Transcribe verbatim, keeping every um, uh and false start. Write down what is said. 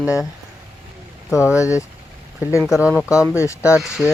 ને તો હવે જે ફિલ્ડિંગ કરવાનું કામ બી સ્ટાર્ટ છે.